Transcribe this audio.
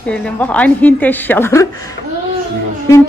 Geldim bak, aynı Hint eşyaları. Hint.